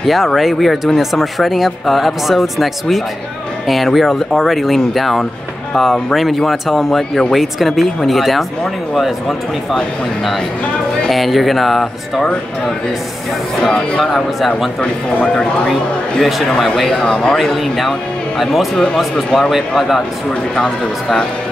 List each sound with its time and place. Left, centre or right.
0.0 s speech: centre
11.1 s speech: centre
13.6 s speech: centre
15.2 s speech: centre
15.7 s speech: centre
17.0 s speech: centre
17.4 s speech: centre
20.5 s speech: centre